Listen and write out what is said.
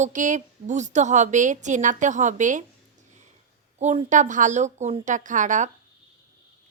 ওকে বুঝতে হবে, চেনাতে হবে কোনটা ভালো কোনটা খারাপ।